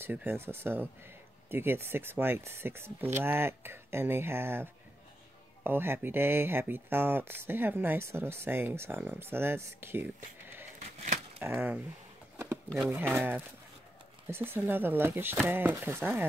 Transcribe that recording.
Two pencils. So you get 6 white, 6 black, and they have oh happy day, happy thoughts. They have nice little sayings on them, so that's cute. Then we have, is this another luggage tag? Because I